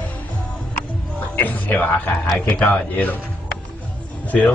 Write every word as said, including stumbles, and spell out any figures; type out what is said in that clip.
Se baja, ay, qué caballero. ¿Sí?